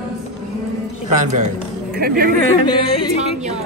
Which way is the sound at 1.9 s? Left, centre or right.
Right.